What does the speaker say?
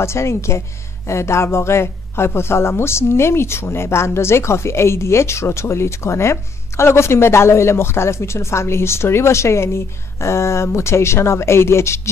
خاطر اینکه در واقع هایپوثالاموس نمی‌تونه به اندازه کافی ADH رو تولید کنه. حالا گفتیم به دلایل مختلف، می‌تونه family history باشه، یعنی mutation of ADH.